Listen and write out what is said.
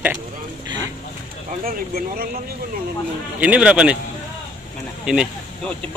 Nonton ribuan orang nonton. Ini berapa nih? Mana? Ini. Tuh,